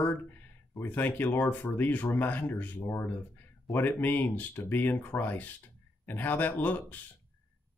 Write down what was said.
We thank you, Lord, for these reminders, Lord, of what it means to be in Christ and how that looks.